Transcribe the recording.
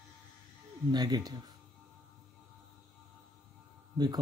Negative.